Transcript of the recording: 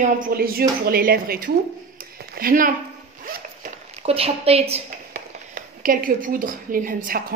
Pour les yeux, pour les lèvres et tout. هنا كنت حطيت quelques poudres اللي نسحقهم.